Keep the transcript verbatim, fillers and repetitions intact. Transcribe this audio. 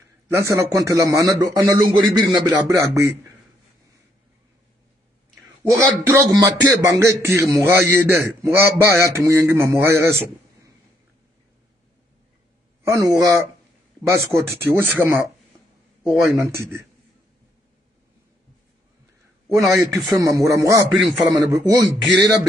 Lansana Conté la mana do ana longori biri na bira bira gbe. Waga drogue mate bange tir muga yede muga ba ya tumu yengi ma muga yereso. Anu waga baskot ti wosigama wo inanti de. Wona ye ti fema mura muga birin falama ne won girera.